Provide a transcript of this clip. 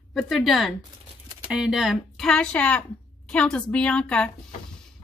But they're done. And Cash App, Countess Bianca.